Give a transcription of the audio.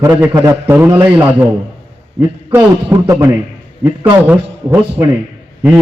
खरंच एखाद्या तरुणालाही लाजवावं इतकं उत्स्फूर्तपणे, इतका होसपणे ही.